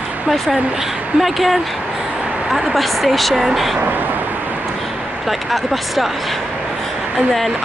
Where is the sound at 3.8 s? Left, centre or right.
Right.